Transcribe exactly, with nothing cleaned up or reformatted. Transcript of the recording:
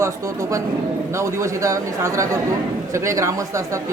असतो, तो पण नऊ दिवस इथं आम्ही साजरा करतो. सगळे ग्रामस्थ असतात.